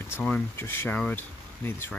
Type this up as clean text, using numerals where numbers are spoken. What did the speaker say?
Time, just showered. I need this rain.